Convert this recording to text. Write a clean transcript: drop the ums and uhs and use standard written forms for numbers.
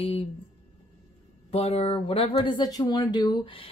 butter, whatever it is that you want to do.